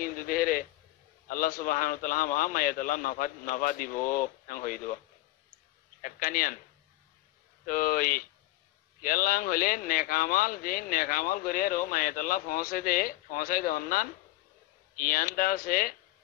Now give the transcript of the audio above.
Zodi here Allah subhanahu wa taala hámaha maiyatolla nofa dibo, en hoiyé dibo. Ekkán yián. Toi kiyólla hoilé nek amal, ziín nek amal gorí aró maiyatolla foóñsai de, foóñsai de onnán, yián de asé,